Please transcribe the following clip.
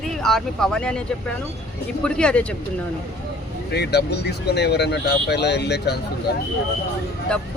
Army Pawan అనే చెప్పాను, ఇప్పటికీ అదే చెప్తున్నాను. ఈ డబ్బులు తీసుకుని ఎవరైనా టాప్ 5లో వెళ్ళే ఛాన్స్ ఉందా? డబ్బు.